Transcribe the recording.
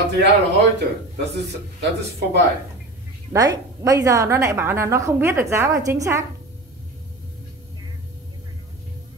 Material heute, das ist vorbei. Đấy, bây giờ nó lại bảo là nó không biết được giá và chính xác.